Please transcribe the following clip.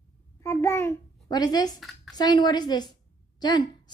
What is this? Sign, what is this? John.